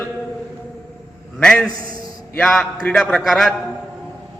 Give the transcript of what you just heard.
Men's या क्रीडा प्रकारात.